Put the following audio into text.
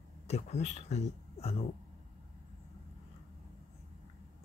で、この人何？